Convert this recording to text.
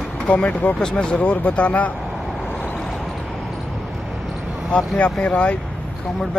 Comment box में ज़रूर बताना अपनी अपनी राय कमेंट।